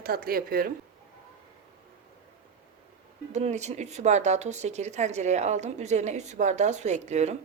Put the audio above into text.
Tatlı yapıyorum. Bunun için 3 su bardağı toz şekeri tencereye aldım. Üzerine 3 su bardağı su ekliyorum.